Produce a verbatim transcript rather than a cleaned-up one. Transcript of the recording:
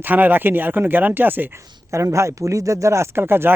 থানায় রাখিনি, আর কোনো গ্যারান্টি আছে? কারণ ভাই, পুলিশদের দ্বারা আজকালকার যা।